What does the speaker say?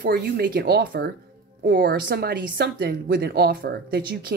Before you make an offer or somebody something with an offer that you can't.